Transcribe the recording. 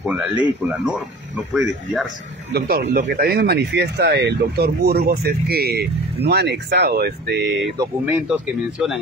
Con la ley, con la norma, no puede desviarse. Doctor, lo que también me manifiesta el doctor Burgos es que no ha anexado documentos que mencionan.